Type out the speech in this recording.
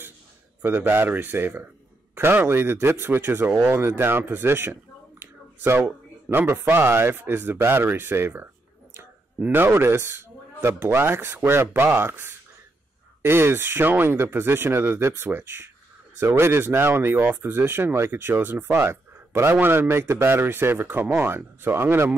For the battery saver. Currently, the dip switches are all in the down position. So number 5 is the battery saver. Notice the black square box is showing the position of the dip switch. So it is now in the off position like it shows in 5. But I want to make the battery saver come on. So I'm going to